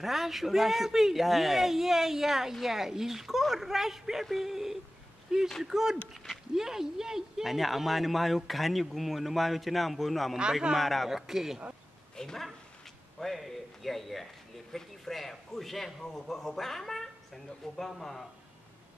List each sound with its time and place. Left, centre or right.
0.0 s speech: centre
6.1 s a sound: centre
6.5 s speech: centre
10.3 s speech: centre
10.8 s speech: centre
12.2 s a man's voice: centre